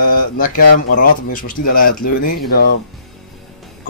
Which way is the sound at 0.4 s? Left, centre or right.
Centre.